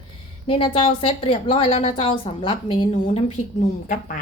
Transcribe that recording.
นี่นะเจ้า เสร็จเรียบร้อยแล้วนะเจ้า สำหรับเมนูน้ำพริกหนุ่มกับป๋า